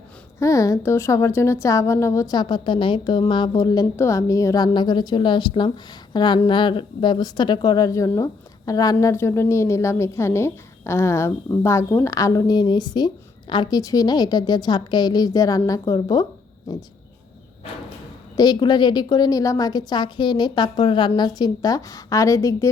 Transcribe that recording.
হ্যাঁ, তো সবার জন্য চা বানাবো, চা পাতা নাই। তো মা বললেন, তো আমি রান্নাঘরে চলে আসলাম রান্নার ব্যবস্থাটা করার জন্য। রান্নার জন্য নিয়ে নিলাম এখানে বাগুন, আলু নিয়ে নিয়েছি, আর কিছুই না। এটা দিয়ে ঝাটকা ইলিশ দিয়ে রান্না করব। তো এইগুলো রেডি করে নিলাম, আগে চা খেয়ে নিই, তারপর রান্নার চিন্তা। আর এদিক দিয়ে।